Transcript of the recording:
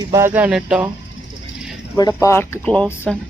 വിഭാഗമാണ് കേട്ടോ. ഇവിടെ പാർക്ക് ക്ലോസ് ആണ്.